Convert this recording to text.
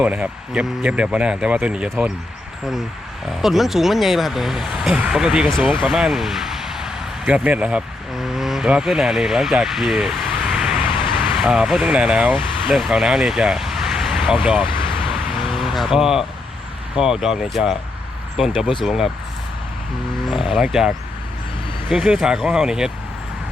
นะครับ เก็บเดี๋ยวบ่นานแต่ว่าตัวนี้จะทน ต้น ต้นมันสูงมันใหญ่ป่ะครับตัวนี้ ปกติก็สูงประมาณเกือบเมตรแล้วครับ อืม แต่ว่าขึ้นหน้านี่หลังจากที่พอถึงหน้าหนาวเริ่มเข้าหนาวนี่จะออกดอก อืมครับ พอออกดอกนี่จะต้นจะบ่สูงครับ อืม หลังจากคือถาของเฮานี่เฮ็ด